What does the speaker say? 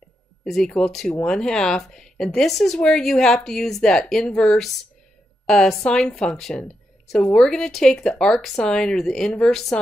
is equal to 1/2. And this is where you have to use that inverse sine function. So we're going to take the arcsine or the inverse sine.